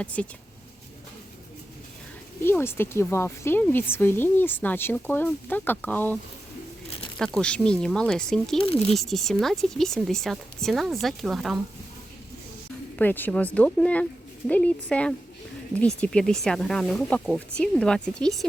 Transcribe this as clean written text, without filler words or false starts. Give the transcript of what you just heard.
І ось такі вафлі від своєї лінії з начинкою та какао. Також міні-малесенькі, 217,80 ціна за кілограм. Печиво здобне Деліція 250 грамів в упаковці, 28.